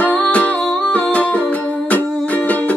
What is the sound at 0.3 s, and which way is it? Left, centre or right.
Humming, left.